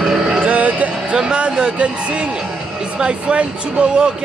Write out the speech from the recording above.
The man dancing is my friend tomorrow.